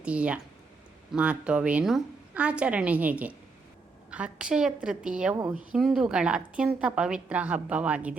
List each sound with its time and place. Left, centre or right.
0.0 s a woman's voice: centre
5.7 s a woman's voice: centre